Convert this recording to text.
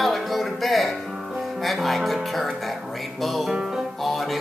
And go to bed, and I could turn that rainbow on.